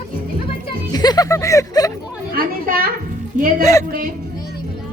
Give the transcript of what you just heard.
अनिता, ये जरा पुढे.